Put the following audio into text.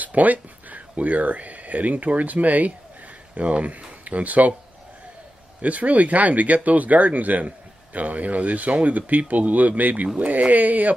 Point, we are heading towards May, and so it's really time to get those gardens in. You know, there's only the people who live maybe way up.